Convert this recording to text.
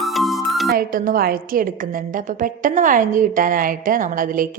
ആയിട്ടൊന്ന് വഴറ്റിയെടുക്കുന്നുണ്ട്. അപ്പോൾ പെട്ടെന്ന് വഴഞ്ഞ് കിട്ടാനായിട്ട് നമ്മളതിലേക്ക്